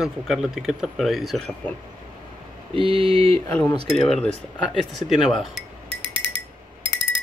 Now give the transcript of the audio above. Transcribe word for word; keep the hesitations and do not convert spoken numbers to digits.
Enfocar la etiqueta, pero ahí dice Japón. Y algo más quería ver de esta. Ah, esta sí tiene abajo.